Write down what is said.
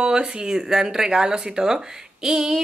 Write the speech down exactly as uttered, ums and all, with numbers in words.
Y dan regalos y todo. Y